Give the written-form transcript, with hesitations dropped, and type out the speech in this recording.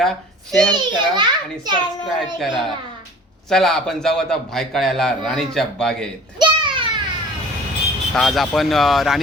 Share करा आणि subscribe करा. चला, आपण जाऊ आता भायखळ्याला राणीच्या बागेत. आज आपण राणी.